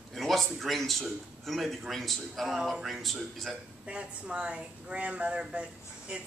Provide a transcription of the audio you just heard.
And what's the green soup? Who made the green soup? I don't know what green soup is that. That's my grandmother, but it's